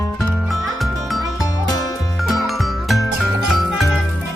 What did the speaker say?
แล้วก็หูมาริโอ